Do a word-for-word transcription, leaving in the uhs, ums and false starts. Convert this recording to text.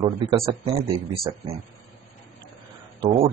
भी कर सकते हैं, देख भी सकते हैं। तो।